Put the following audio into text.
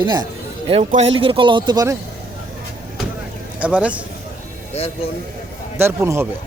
না, এরকম কয় হালি করে কলা হতে পারে এভারেজ? 1.5 পন হবে।